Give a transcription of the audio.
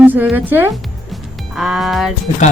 হয়ে গেছে। আর।